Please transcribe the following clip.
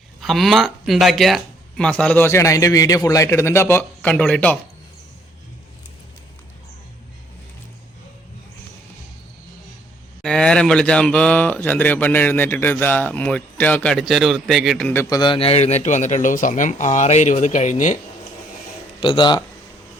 അമ്മ ഉണ്ടാക്കിയ മസാല ദോശയാണ്. അതിന്റെ വീഡിയോ ഫുള്ളായിട്ട് ഇടുന്നുണ്ട്, അപ്പോൾ കണ്ടോളൂ കേട്ടോ. നേരം വെളിച്ചാകുമ്പോൾ ചന്ദ്രികപ്പെണ്ണ് എഴുന്നേറ്റിട്ട് ഇതാ മുറ്റമൊക്കെ അടിച്ചൊരു വൃത്തിയാക്കിയിട്ടുണ്ട്. ഇപ്പോൾ ഇതാ ഞാൻ എഴുന്നേറ്റ് വന്നിട്ടുള്ളൂ. സമയം 6:20 കഴിഞ്ഞ്. ഇപ്പോൾ ഇതാ.